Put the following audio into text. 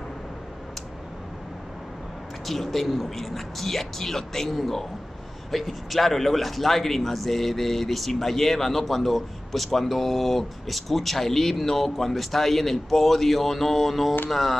Aquí lo tengo, miren, aquí lo tengo. Claro, y luego las lágrimas de Isinbayeva, ¿no? Cuando escucha el himno, cuando está ahí en el podio, no, una